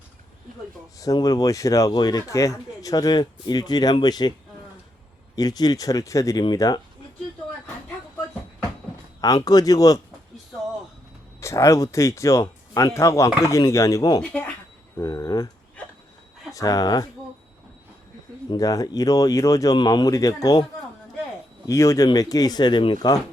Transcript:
이거. 성불 보시라고 이렇게 철을 일주일에 한 번씩 일주일 철을 켜드립니다. 일주일 동안 안 타고 꺼지 안 꺼지고 있어. 잘 붙어 있죠. 안 타고 안 꺼지는 게 아니고. 자, 안 꺼지고 이제 1호점 마무리됐고 상관없는데 2호점 몇 개 있어야 됩니까?